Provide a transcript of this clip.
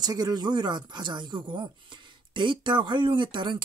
체계를 효율화하자 이거고, 데이터 활용에 따른.